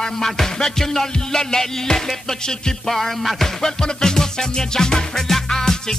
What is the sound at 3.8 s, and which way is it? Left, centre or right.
Music, left.